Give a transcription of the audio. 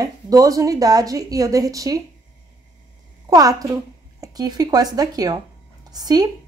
12 unidades e eu derreti 4. Aqui ficou essa daqui, ó. Se